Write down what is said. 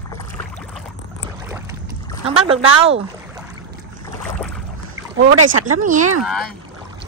Không bắt được đâu. Ủa, ở đây sạch lắm nha.